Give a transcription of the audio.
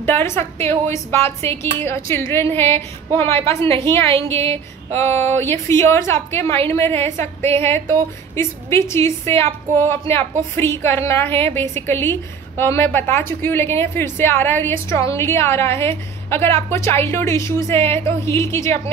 डर सकते हो इस बात से कि चिल्ड्रन है वो हमारे पास नहीं आएंगे, ये फियर्स आपके माइंड में रह सकते हैं। तो इस भी चीज़ से आपको अपने आप को फ्री करना है। बेसिकली मैं बता चुकी हूँ, लेकिन ये फिर से आ रहा है और ये स्ट्रांगली आ रहा है। अगर आपको चाइल्डहुड इश्यूज़ है तो हील कीजिए अपने।